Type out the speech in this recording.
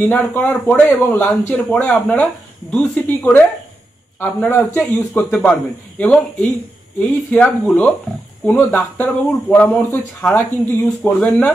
Dinner করার পরে এবং লাঞ্চের পরে আপনারা 2 সিপি করে আপনারা হচ্ছে ইউজ করতে পারবেন। এবং এই সিরাপগুলো কোনো ডাক্তারবাবুর পরামর্শ ছাড়া কিন্তু ইউজ করবেন না।